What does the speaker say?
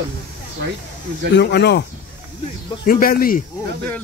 Right? Yung ano, yung belly. Oh, belly.